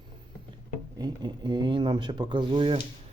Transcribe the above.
I nam się pokazuje.